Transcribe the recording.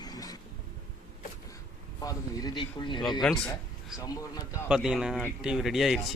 மாதம் இறுதிக்குள் hello friends, பார்த்தீங்கன்னா டிவி ரெடி ஆயிடுச்சு.